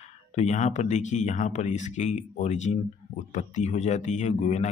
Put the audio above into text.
तो यहाँ पर देखिए, यहाँ पर इसकी ओरिजिन उत्पत्ति हो जाती है। गुयाना।